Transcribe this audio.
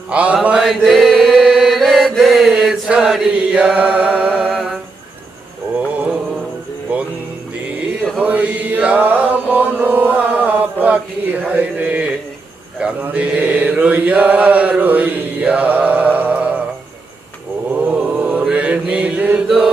আমায় দে রে দে ছাড়িয়া। ও বন্দি হইয়া মনোয়া পাখি হায়রে কান্দে রইয়া রইয়া। ওরে নীল।